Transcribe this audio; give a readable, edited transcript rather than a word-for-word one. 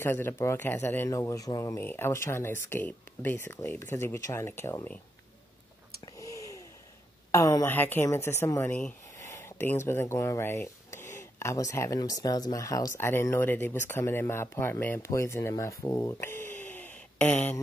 Because of the broadcast, I didn't know what was wrong with me. I was trying to escape, basically, because they were trying to kill me. I had came into some money. Things wasn't going right. I was having them smells in my house. I didn't know that they was coming in my apartment and poisoning my food. And